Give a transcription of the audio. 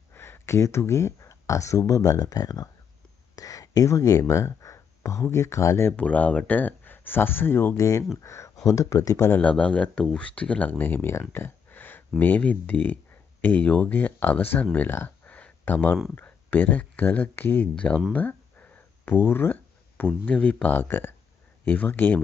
කේතුගේ අසුබ බලපෑමක්. ඒ වගේම පහුගිය කාලය පුරාවට සස යෝගයෙන් හොඳ ප්‍රතිඵල ලබාගත් වෘශ්චික ලග්න හිමියන්ට මේ වෙද්දී ඒ යෝගය අවසන් වෙලා තමන් පෙර කළ කී ජන්ම පූර්ව පුණ්‍ය විපාක, ඒ වගේම.